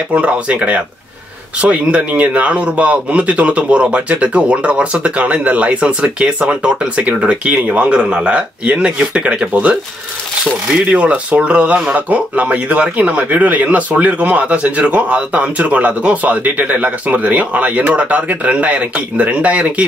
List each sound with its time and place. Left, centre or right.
0.1 s speech: right
10.9 s speech: right